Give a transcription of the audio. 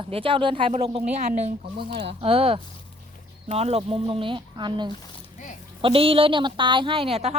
เดี๋ยวจะเอาเรือนไทยมาลงตรงนี้อันหนึ่ง ของมึงเหรอ เออ นอนหลบมุมตรงนี้ อันหนึ่งพอดีเลยเนี่ยมันตายให้เนี่ยแต่ถ้า